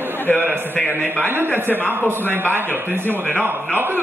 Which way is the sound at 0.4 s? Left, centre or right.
Right.